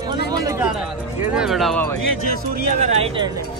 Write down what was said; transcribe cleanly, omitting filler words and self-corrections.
ये बड़ा हुआ भाई। ये जयसूर्या का राइट हैंड है।